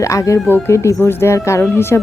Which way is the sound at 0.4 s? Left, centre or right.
Left.